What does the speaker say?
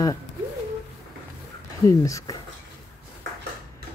بحال المسك.